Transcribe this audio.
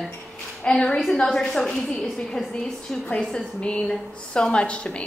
And the reason those are so easy is because these two places mean so much to me.